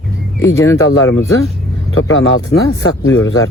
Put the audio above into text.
İyice dallarımızı toprağın altına saklıyoruz.